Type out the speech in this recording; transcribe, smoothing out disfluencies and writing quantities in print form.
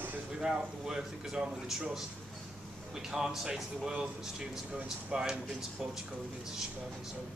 Because without the work that goes on with the Trust, we can't say to the world that students are going to Dubai and been to Portugal and been to Chicago. So.